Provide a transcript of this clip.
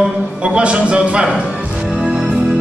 Ogłaszam za otwarte.